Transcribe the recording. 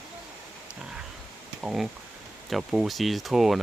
ของเจ้าปู่ศรีสุโธนะ